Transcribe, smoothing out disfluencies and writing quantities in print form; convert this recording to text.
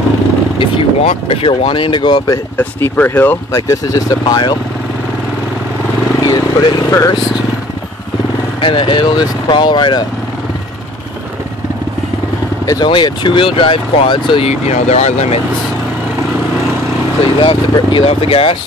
If you're wanting to go up a steeper hill, like this is just a pile, you just put it in first, and it'll just crawl right up. It's only a two-wheel drive quad, so there are limits. So you let off the gas.